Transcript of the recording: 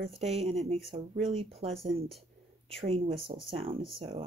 Birthday, and it makes a really pleasant train whistle sound, so